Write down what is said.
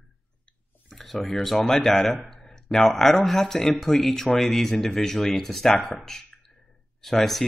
So here's all my data. Now I don't have to input each one of these individually into StatCrunch. So I see